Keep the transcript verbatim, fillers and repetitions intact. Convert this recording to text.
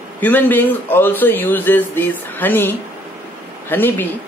Human beings also uses these honey, honeybee.